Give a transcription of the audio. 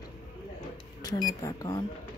Turn it back on.